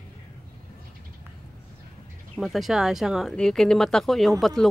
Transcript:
Mata siya, siya nga. Di kini mata ko, yung patlog.